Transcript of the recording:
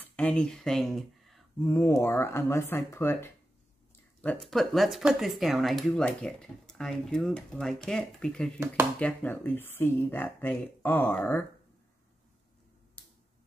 Anything more unless I put, let's put this down. I do like it. I do like it because you can definitely see that they are.